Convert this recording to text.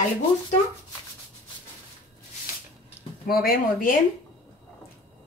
Al gusto. Movemos bien.